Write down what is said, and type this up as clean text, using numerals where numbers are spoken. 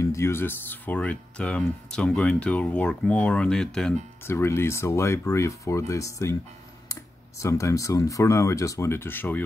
Uses for it. So I'm going to work more on it and to release a library for this thing sometime soon. For now, I just wanted to show you.